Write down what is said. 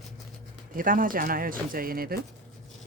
대단하지 않아요, 진짜 얘네들?